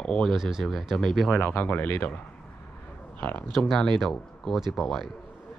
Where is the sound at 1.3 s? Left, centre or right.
Left.